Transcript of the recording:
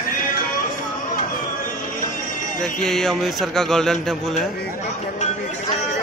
देखिए ये अमृतसर का गोल्डन टेम्पल है।